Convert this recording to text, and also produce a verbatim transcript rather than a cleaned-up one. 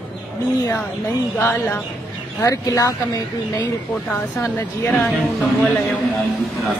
ڏينهن آ، نئين ڳالهه آ، هر ڪلاڪ ۾ هڪڙي نئين رپورٽ آ. اسان نه جيئرا آهيون نه مئل آهيون.